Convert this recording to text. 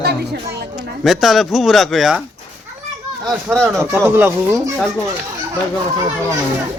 মেতালে ফুবু রাখো ইয়া। কতগুলা ফুবু?